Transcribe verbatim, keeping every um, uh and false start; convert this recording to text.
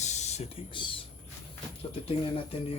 Settings. So titingnan natin yung